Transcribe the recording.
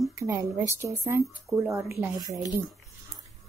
Railway station, school और library.